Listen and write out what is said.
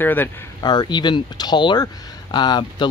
There that are even taller. The